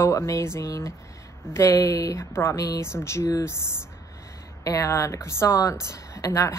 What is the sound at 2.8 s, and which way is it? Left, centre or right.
Speech, left.